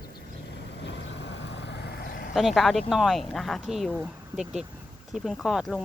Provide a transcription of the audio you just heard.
ตอนนี้ก็เอาเด็กน้อยนะคะ ที่อยู่เด็กๆที่เพิ่งคลอดลง